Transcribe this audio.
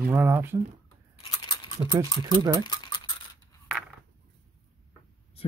Run option. The pitch to Kubek.